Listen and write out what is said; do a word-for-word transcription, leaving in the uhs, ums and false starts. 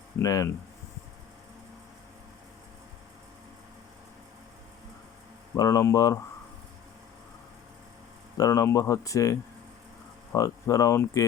নেন। বারো নম্বর, তেরো নম্বর হচ্ছে ফেরাউনকে।